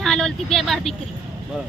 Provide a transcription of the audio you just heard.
હાલોલથી બે બાર દીકરી.